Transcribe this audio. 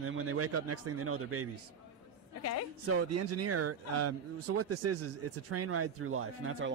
And then when they wake up, next thing they know, they're babies. Okay. So the engineer, so what this is, is it's a train ride through life, and that's our